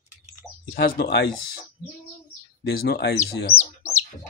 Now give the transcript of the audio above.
It has no eyes. There's no eyes here.